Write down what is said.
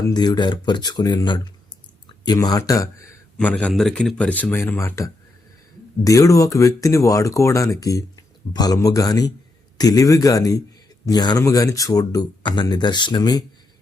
దేవుడు ఏర్పరచుకుని ఉన్నాడు. ఈ మాట మనకందరికీ పరిచయమైన మాట. దేవుడు ఒక వ్యక్తిని వాడుకోవడానికి బలము గాని, తెలివి గాని, జ్ఞానము గాని చూడ్డు అన్న నిదర్శనమే.